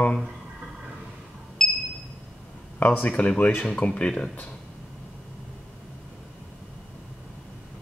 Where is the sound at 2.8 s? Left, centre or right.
Left.